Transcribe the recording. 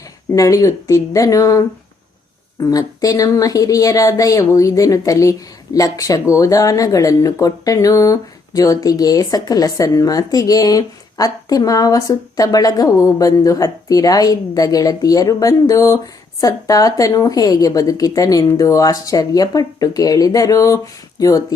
ನಳಿಯುತ್ತಿದ್ದನು. ಮತ್ತೆ ನಮ್ಮ ಹಿರಿಯರ ದಯವು ಇದೆನ್ನುತ್ತಲಿ ಲಕ್ಷ ಗೋದಾನಗಳನ್ನು ಕೊಟ್ಟನು ಜ್ಯೋತಿಗೆ ಸಕಲ ಸನ್ಮತಿಗೆ. ಅತ್ತೆ ಮಾವ ಸುತ್ತ ಬಳಗವು ಬಂದು ಹತ್ತಿರ ಇದ್ದ ಗೆಳತಿಯರು ಬಂದು ಸತ್ತಾತನು ಹೇಗೆ ಬದುಕಿತನೆಂದು ಆಶ್ಚರ್ಯಪಟ್ಟು ಕೇಳಿದರು. ಜ್ಯೋತಿ.